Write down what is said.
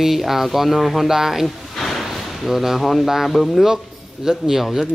Con Honda anh, rồi là Honda bơm nước, rất nhiều rất.